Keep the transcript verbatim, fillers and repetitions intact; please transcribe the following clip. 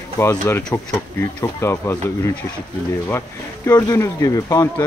Bazıları çok çok büyük, çok daha fazla ürün çeşitliliği var. Gördüğünüz gibi Poundland.